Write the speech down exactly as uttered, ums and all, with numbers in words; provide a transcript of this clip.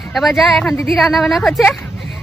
এবার যা, এখন দিদি রান্না বান্না করছে।